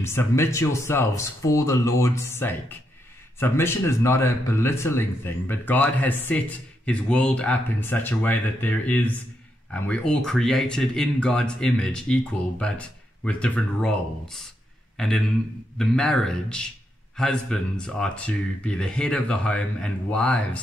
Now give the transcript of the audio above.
Submit yourselves for the Lord's sake. Submission is not a belittling thing, but God has set his world up in such a way that there is, and we're all created in God's image, equal, but with different roles. And in the marriage, husbands are to be the head of the home and wives